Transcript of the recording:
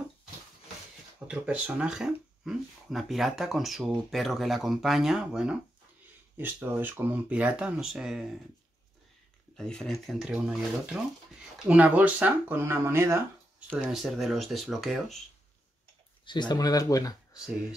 Otro personaje, una pirata con su perro que la acompaña. Bueno, esto es como un pirata, no sé la diferencia entre uno y el otro. Una bolsa con una moneda. Esto debe ser de los desbloqueos. Sí, esta moneda es buena. Sí.